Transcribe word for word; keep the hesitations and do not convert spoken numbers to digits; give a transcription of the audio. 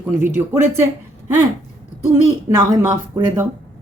কোনো ভিডিও করেছে, হ্যাঁ, তুমি না হয় মাফ করে দাও।